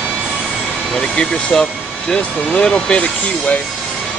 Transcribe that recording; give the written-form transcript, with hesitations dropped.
You want to give yourself just a little bit of keyway.